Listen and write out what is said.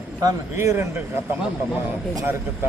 வீர் என்று சத்தம் போட்டோம்.